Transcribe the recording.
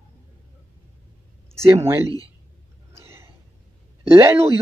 Se mwen li ye. Lè nou.